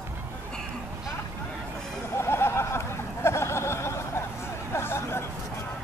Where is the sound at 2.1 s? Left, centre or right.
Left.